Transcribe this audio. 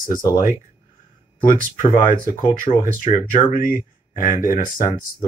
Alike. Blitz provides a cultural history of Germany and, in a sense, the